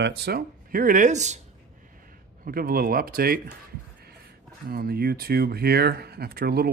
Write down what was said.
So here it is. I'll give a little update on the YouTube here after a little